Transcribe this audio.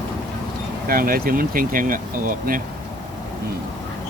ข้างไหนที่มันแข็งๆอ่ะเอาออกเนี่ย